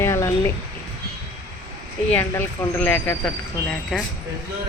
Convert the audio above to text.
అన్నీ ఈ ఎండలకు ఉండలేక తట్టుకోలేక.